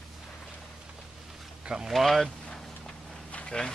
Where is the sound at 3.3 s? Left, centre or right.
Left.